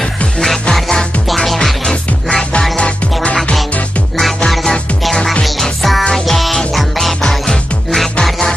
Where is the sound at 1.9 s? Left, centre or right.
Centre.